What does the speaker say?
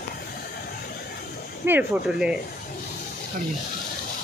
मेरे फोटो ले।